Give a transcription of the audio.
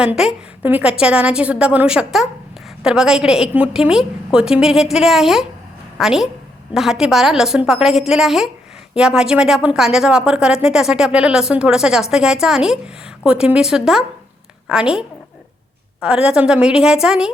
बनते. तुम्ही कच्च्या दानाचीसुद्धा बनवू शकता. तर बघा, इकडे एक मुठ्ठी मी कोथिंबीर घेतलेली आहे आणि 10 ते 12 लसूण पाकळ्या घेतलेल्या आहे. या भाजीमध्ये आपण कांद्याचा वापर करत नाही, त्यासाठी आपल्याला लसूण थोडासा जास्त घ्यायचा आणि कोथिंबीरसुद्धा आणि अर्धा चमचा मीठ घ्यायचा आणि.